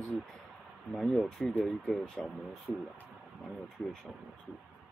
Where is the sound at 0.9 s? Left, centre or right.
Centre.